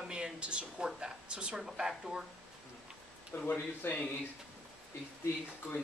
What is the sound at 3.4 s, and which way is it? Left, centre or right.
Speech, left.